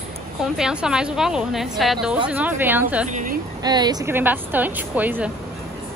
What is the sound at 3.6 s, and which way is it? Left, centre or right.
Speech, centre.